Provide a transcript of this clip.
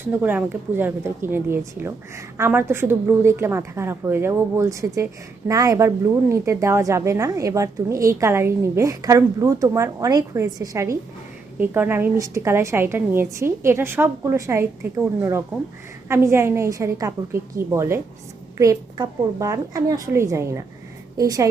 পছন্দ করে আমাকে পূজার ভেতর কিনে দিয়েছিল। আমার তো শুধু ব্লু দেখলে মাথা খারাপ হয়ে যায়। ও বলছে যে না, এবার ব্লু নিতে দেওয়া যাবে না, এবার তুমি এই কালারই নিবে, কারণ ব্লু তোমার অনেক হয়েছে শাড়ি। এই কারণে আমি মিষ্টি কালার শাড়িটা নিয়েছি। এটা সবগুলো শাড়ির থেকে অন্যরকম। আমি জানি না এই শাড়ির কাপড়কে কি বলে, ক্রেপ কাপড় বা আমি আসলেই জানি না এই শাড়ি।